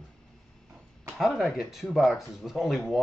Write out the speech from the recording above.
How did I get two boxes with only